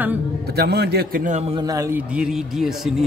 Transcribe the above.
Pertama, dia kena mengenali diri dia sendiri.